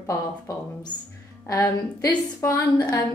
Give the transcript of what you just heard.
Bath bombs. This one